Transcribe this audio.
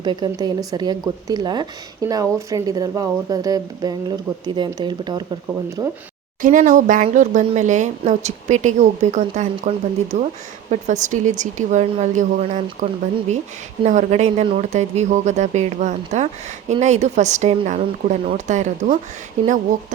ಬೇಕಂತ ಏನು ಸರಿಯಾಗಿ ಗೊತ್ತಿಲ್ಲ. ಇನ್ನು ಅವ್ರ ಫ್ರೆಂಡ್ ಇದ್ರಲ್ವ, ಅವ್ರಿಗಾದರೆ ಬ್ಯಾಂಗ್ಳೂರು ಗೊತ್ತಿದೆ ಅಂತ ಹೇಳ್ಬಿಟ್ಟು ಅವ್ರು ಕರ್ಕೊಬಂದರು. ಇನ್ನು ನಾವು ಬ್ಯಾಂಗ್ಳೂರ್ಗೆ ಬಂದಮೇಲೆ ನಾವು ಚಿಕ್ಕಪೇಟೆಗೆ ಹೋಗಬೇಕು ಅಂತ ಅಂದ್ಕೊಂಡು ಬಂದಿದ್ದು. ಬಟ್ ಫಸ್ಟ್ ಇಲ್ಲಿ GT world ಮಾಲ್ಗೆ ಹೋಗೋಣ ಅಂದ್ಕೊಂಡು ಬಂದ್ವಿ. ಇನ್ನು ಹೊರಗಡೆಯಿಂದ ನೋಡ್ತಾ ಇದ್ವಿ, ಹೋಗೋದಾ ಬೇಡವಾ ಅಂತ. ಇನ್ನು ಇದು ಫಸ್ಟ್ ಟೈಮ್ ನಾನು ಕೂಡ ನೋಡ್ತಾ ಇರೋದು. ಇನ್ನು ಹೋಗ್ತಾ.